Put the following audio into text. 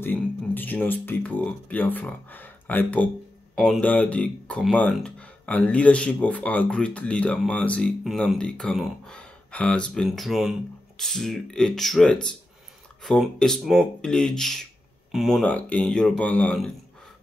The Indigenous People of Biafra, IPOB, under the command and leadership of our great leader Mazi Nnamdi Kanu, has been drawn to a threat from a small village monarch in Yoruba land.